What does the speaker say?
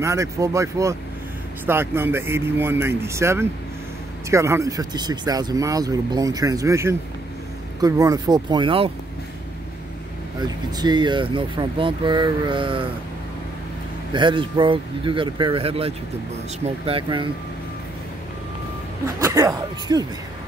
Automatic 4x4, stock number 8197. It's got 156,000 miles with a blown transmission. Good run of 4.0. As you can see, no front bumper. The head is broke. You do got a pair of headlights with the smoke background. Excuse me.